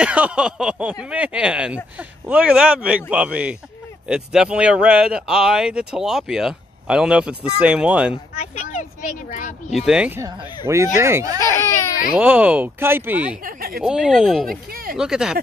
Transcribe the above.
Oh, man. Look at that big puppy. It's definitely a red-eyed tilapia. I don't know if it's the same one. I think it's big red. You think? What do you think? Whoa, Kaipi. Oh, look at that.